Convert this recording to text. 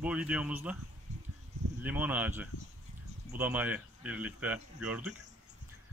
Bu videomuzda limon ağacı budamayı birlikte gördük.